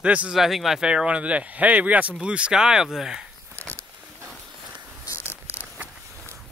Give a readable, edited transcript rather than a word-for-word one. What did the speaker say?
This is, I think, my favorite one of the day. Hey, we got some blue sky up there.